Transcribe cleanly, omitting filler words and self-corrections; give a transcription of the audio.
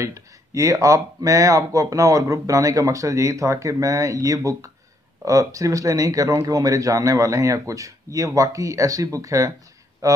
मैं आपको अपना और ग्रुप बनाने का मकसद यही था कि मैं ये बुक सिर्फ इसलिए नहीं कर रहा हूँ कि वो मेरे जानने वाले हैं या कुछ, ये वाकई ऐसी बुक है।